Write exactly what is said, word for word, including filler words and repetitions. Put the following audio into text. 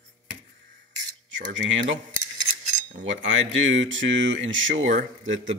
Charging handle. And what I do to ensure that the